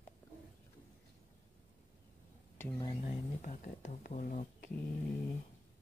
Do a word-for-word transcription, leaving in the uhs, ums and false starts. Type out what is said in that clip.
Dimana ini pakai topologi.